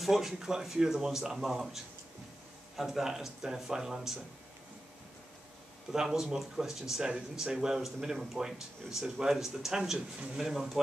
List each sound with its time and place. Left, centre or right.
0.0 s speech: centre
5.9 s speech: centre